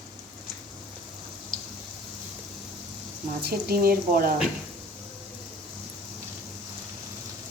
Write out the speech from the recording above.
মাছের ডিমের বড়া।